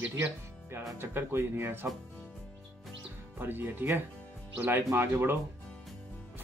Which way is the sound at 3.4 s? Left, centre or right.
Right.